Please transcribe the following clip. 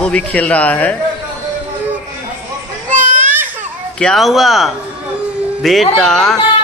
वो भी खेल रहा है। क्या हुआ बेटा?